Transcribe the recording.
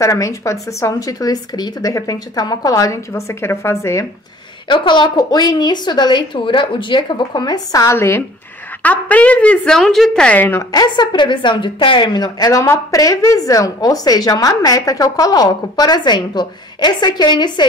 Necessariamente pode ser só um título escrito, de repente até uma colagem que você queira fazer. Eu coloco o início da leitura, o dia que eu vou começar a ler. A previsão de término. Essa previsão de término, ela é uma previsão, ou seja, é uma meta que eu coloco. Por exemplo, esse aqui eu iniciei